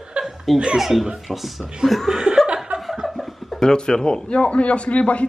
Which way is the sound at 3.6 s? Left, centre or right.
Centre.